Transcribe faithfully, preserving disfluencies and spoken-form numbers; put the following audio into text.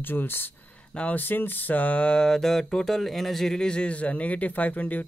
Joules. Now since uh, the total energy release is uh, negative five twenty.